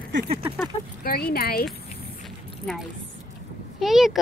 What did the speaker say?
Gorgie, nice. Nice. Here you go.